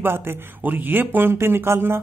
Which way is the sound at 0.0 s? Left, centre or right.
Right.